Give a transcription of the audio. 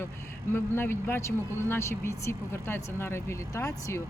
Ми навіть бачимо, коли наші бійці повертаються на реабілітацію.